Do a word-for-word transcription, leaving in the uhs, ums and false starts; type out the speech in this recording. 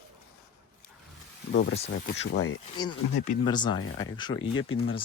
Добре себе почуває і не підмерзає. А якщо і є підмерзання,